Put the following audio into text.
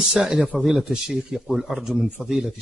السائل فضيلة الشيخ يقول: أرجو من فضيلة.